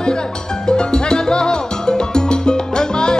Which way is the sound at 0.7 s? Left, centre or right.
Centre.